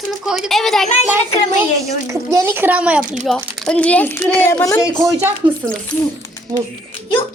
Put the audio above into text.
Koyduk. Evet arkadaşlar, Yeni kremayı yiyorum. Yeni krema yapılıyor. Önce kremanın Üstüne şey koyacak mısınız? Muz. Yok.